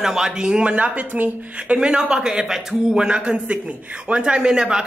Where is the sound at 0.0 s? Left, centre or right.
Centre; by 1.8 s right.